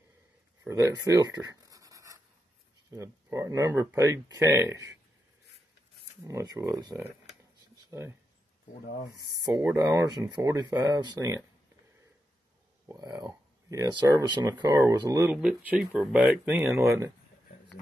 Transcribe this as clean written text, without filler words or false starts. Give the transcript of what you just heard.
For that filter. The part number paid cash. How much was that? Does it say? $4. $4.45. Wow. Yeah, servicing a car was a little bit cheaper back then, wasn't it?